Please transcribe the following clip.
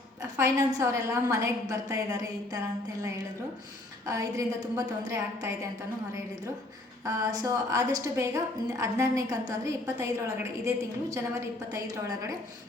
Finance ಅವರೆಲ್ಲ ಮನೆಗೆ ಬರ್ತಾ ಇದ್ದಾರೆ ಈ ಥರ ಅಂತೆಲ್ಲ ಹೇಳಿದ್ರು. ಇದರಿಂದ ತುಂಬ ತೊಂದರೆ ಆಗ್ತಾಯಿದೆ ಅಂತಲೂ ಅವ್ರು ಹೇಳಿದರು. ಸೊ ಆದಷ್ಟು ಬೇಗ 16ನೇ ಕಂತು ಅಂದರೆ 25ರೊಳಗಡೆ, ಇದೇ ತಿಂಗಳು ಜನವರಿ 25ರೊಳಗಡೆ.